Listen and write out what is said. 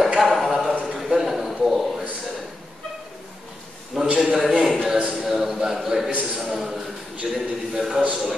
Cara, ma la parte più bella non può essere. Non c'entra niente la signora Lombardo, questi sono incidenti di percorso.